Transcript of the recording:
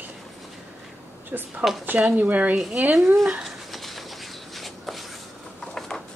Just pop January in.